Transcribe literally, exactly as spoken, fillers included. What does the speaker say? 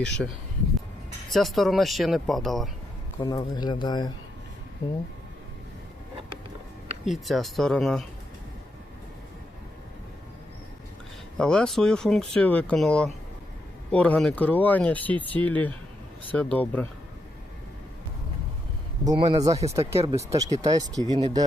Ця сторона ще не падала. Вона виглядає. І ця сторона. Але свою функцію виконала. Органи керування, всі цілі, все добре. Бо в мене захист Кербіс теж китайський, він іде.